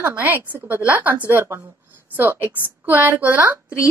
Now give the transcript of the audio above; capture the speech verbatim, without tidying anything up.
நம்ம எக்ஸுக்கு பதிலாக கன்சிடர் பண்ணுவோம். ஸோ எக்ஸ் ஸ்கொயருக்கு பதிலாக த்ரீ.